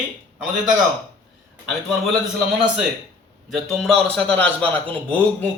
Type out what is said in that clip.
আমাদের তাকাও, আমি তোমার বলে দিয়েছিলাম মনে আছে যে তোমরা ওর সাথে আর আসবা না, কোনো ভোগ মুখ।